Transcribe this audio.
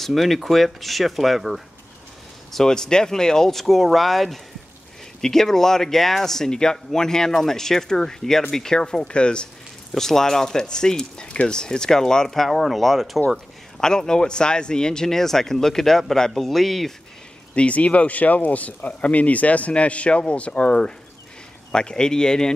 Moonequip shift lever. So it's definitely an old school ride. If you give it a lot of gas and you got one hand on that shifter, you got to be careful because you'll slide off that seat because it's got a lot of power and a lot of torque. I don't know what size the engine is. I can look it up, but I believe these Evo shovels, I mean these S&S shovels are like 88